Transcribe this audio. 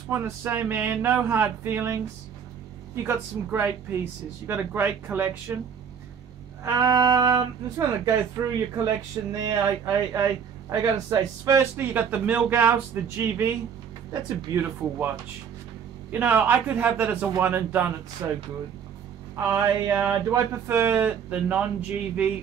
Want to say, man, no hard feelings. You got some great pieces. You got a great collection. I'm just going to go through your collection there. I got to say, firstly, you got the Milgauss, the GV. That's a beautiful watch. You know, I could have that as a one and done. It's so good. Do I prefer the non-GV